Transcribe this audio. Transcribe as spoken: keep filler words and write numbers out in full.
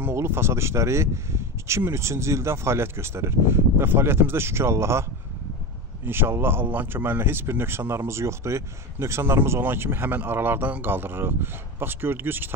Oğlu Fasad İşləri iki min üçüncü ildən fəaliyyət göstərir və fəaliyyətimizdə şükür Allaha, İnşallah Allahın köməyi ilə heç bir nöqsanlarımız yoxdur. Nöqsanlarımız olan kimi həmən aralardan qaldırırıq. Bax, gördüyünüz kitab.